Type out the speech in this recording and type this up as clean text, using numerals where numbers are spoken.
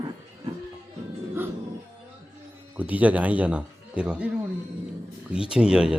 그 네 자리 아니잖아. 내려와. 내려오래. 그 2층 자리잖아.